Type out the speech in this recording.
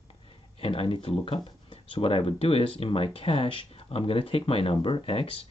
And I need to look up. So what I would do is in my cache, I'm going to take my number x.